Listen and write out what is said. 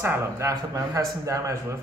سلام، در خدمت هستیم در مجموعه.